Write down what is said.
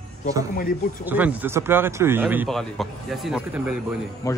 Tu vois pas comment il est beau de surveiller. Sofiane, s'il te plaît, arrête-le. Arrête de me parler. Yacine, est-ce que t'aimes bien les bonnets? Moi,